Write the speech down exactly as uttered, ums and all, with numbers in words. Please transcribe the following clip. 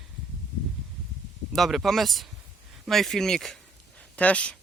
Dobry pomysł. No i filmik też.